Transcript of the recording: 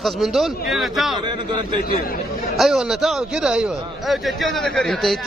ارخص من دول؟ أيوه النتاع كده. أيوه. انت.